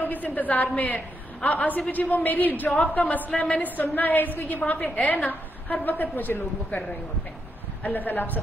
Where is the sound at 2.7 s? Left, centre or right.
Left.